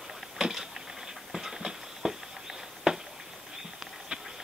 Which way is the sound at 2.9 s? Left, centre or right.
Centre.